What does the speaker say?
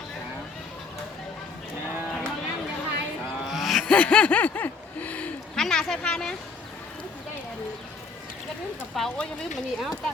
หันหน้าใส่ผ้านะ อย่าลืมกระเป๋าโอ้ยอย่าลืมมันนี่เอ้าตั้ง